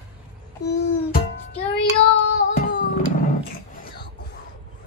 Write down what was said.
Scary.